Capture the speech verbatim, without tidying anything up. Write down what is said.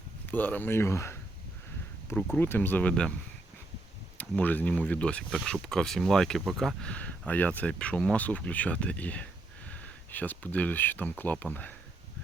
Зараз ми його прокрутимо, заведемо. Може, зніму відосик. Так що поки всім лайки, пока. А я цей пішов масу включати і зараз подивлюсь, що там клапан.